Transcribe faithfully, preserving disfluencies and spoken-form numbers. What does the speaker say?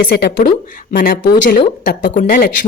చేసేటప్పుడు మన పూజలో తప్పకుండా లక్ష్మీ.